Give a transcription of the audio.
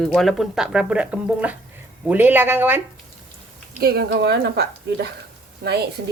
Walaupun tak berapa nak kembung lah. Boleh lah kawan-kawan. Okey kawan-kawan, nampak dia dah naik sendiri.